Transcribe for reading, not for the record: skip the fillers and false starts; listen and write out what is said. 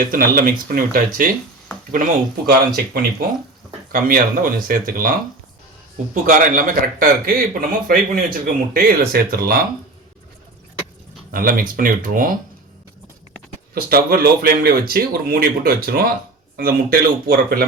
சேர்த்து நல்லா மிக்ஸ் பண்ணி விட்டாச்சு. இப்போ நம்ம உப்பு காரம் செக் பண்ணிப்போம். கம்மியாக இருந்தால் கொஞ்சம் சேர்த்துக்கலாம். உப்பு காரம் எல்லாமே கரெக்டாக இருக்குது. இப்போ நம்ம ஃப்ரை பண்ணி வச்சுருக்க முட்டையை இதில் சேர்த்துடலாம். நல்லா மிக்ஸ் பண்ணி விட்டுருவோம். இப்போ ஸ்டவ்வை லோ ஃப்ளேம்லேயே வச்சு ஒரு மூடியை போட்டு வச்சுருவோம். அந்த முட்டையில் உப்பு உரப்பு எல்லாமே.